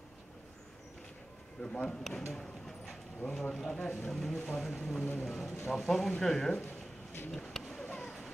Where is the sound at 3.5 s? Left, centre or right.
Centre.